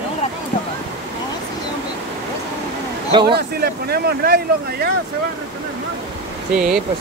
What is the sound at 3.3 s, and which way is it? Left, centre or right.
Speech, right.